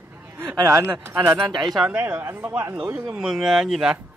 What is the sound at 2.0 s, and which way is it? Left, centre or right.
Speech, right.